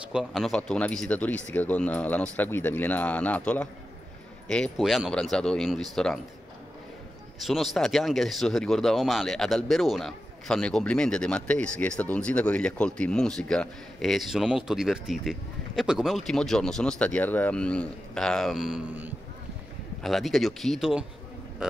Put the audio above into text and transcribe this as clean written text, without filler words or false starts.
Hanno fatto una visita turistica con la nostra guida Milena Natola e poi hanno pranzato in un ristorante. Sono stati anche, adesso ricordavo male, ad Alberona, fanno i complimenti a De Matteis, che è stato un sindaco che li ha accolti in musica e si sono molto divertiti. E poi come ultimo giorno sono stati alla diga di Occhito.